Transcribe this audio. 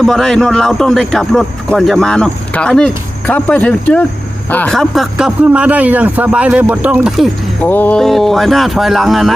บ่ได้เนาะ เราต้องได้กลับรถก่อนจะมาเนาะ ครับ อันนี้ขับไปถึงจึ๊ก ขับกลับขึ้นมาได้อย่างสบายเลย บ่ต้องได้ โอ้ ตีถอยหน้าถอยหลังอะนะ